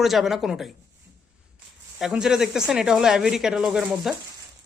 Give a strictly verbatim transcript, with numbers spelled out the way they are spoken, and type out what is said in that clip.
যাবে না কোনোটাই। এখন যেটা দেখতেছেন, এটা হলো অ্যাভেরি ক্যাটালগের মধ্যে।